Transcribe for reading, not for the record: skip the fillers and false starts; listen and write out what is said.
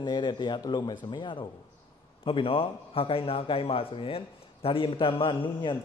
နေတဲ့တရားတလုံးမယ်ဆိုမရတော့ဘူး။ဟုတ်ပြီနော်။ဟာကိုင်းနာကိုင်းမှာဆိုရင်ဒါဒီမတန်မနုညံ့။